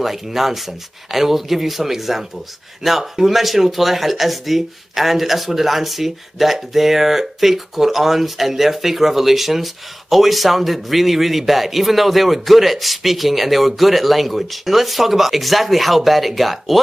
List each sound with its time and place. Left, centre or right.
0.0 s speech: centre